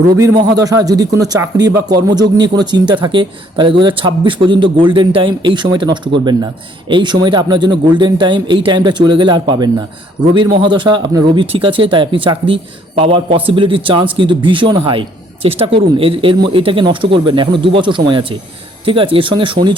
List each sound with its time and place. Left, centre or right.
0.1 s speech: centre